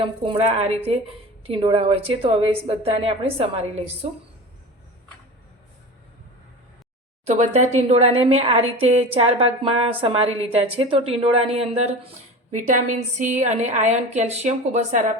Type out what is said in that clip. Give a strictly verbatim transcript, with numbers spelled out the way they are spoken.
કુમળા આ રીતે ટીંડોળા હોય છે. તો હવે બધાને આપણે સમારી લઈશું. તો બધા ટીંડોળાને મેં આ રીતે ચાર ભાગમાં સમારી લીધા છે. તો ટીંડોળાની અંદર વિટામિન સી અને આયર્ન, કેલ્શિયમ ખૂબ જ સારા.